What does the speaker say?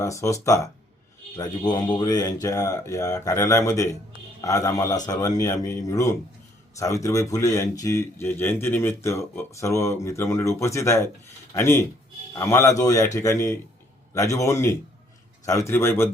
संस्था राजूभाऊ अंबोबरे यांच्या या कार्यालयामध्ये आज आम्हाला सर्वांनी आम्ही मिळून सावित्रीबाई फुले यांची जे जयंतीनिमित्त सर्व मित्रमंडळी उपस्थित आहेत आणि आम्हाला जो या ठिकाणी राजूभाऊंनी सावित्रीबाईबद्दल.